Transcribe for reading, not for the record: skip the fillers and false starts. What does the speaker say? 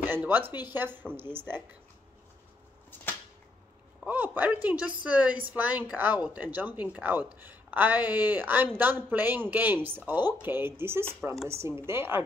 And what we have from this deck? Oh, everything just is flying out and jumping out. I'm done playing games. Okay, this is promising. They are